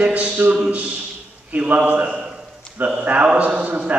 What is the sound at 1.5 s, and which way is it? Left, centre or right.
A man's voice, right.